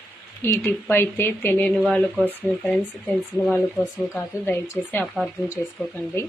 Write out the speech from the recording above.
ఈ టిప్ అయితే తెలియని వాళ్ళ కోసమే ఫ్రెండ్స్, తెలిసిన వాళ్ళ కోసం కాదు. దయచేసి అపార్థం చేసుకోకండి.